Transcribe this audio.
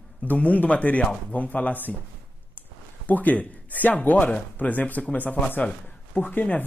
Do mundo material, vamos falar assim. Por quê? Se agora, por exemplo, você começar a falar assim, olha, por que minha